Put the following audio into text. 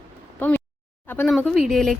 അപ്പം നമുക്ക് വീഡിയോയിലേക്ക്.